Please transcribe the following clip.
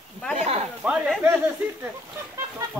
Varias veces sí te.